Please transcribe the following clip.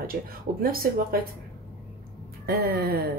وبنفس الوقت.